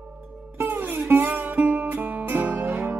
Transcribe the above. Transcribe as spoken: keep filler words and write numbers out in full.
(no speech)